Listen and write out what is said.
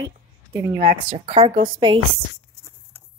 Giving you extra cargo space.